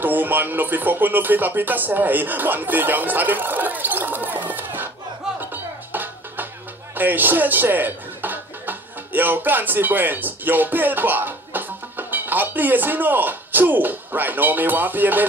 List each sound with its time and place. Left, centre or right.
0.0 s speech: right
5.4 s music: right
7.0 s speech: right